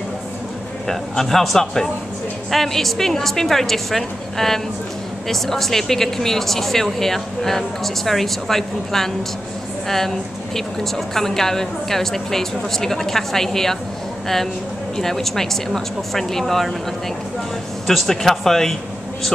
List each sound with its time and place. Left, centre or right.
0.8 s a woman's voice: centre
17.8 s a woman's voice: centre